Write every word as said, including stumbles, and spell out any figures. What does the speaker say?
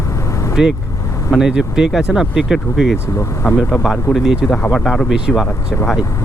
Break মানে যে break আছে না, ব্রেকটা ঢুকে গেছিলো, আমি ওটা বার করে দিয়েছি, তো হাওয়াটা আরও বেশি বাড়াচ্ছে ভাই।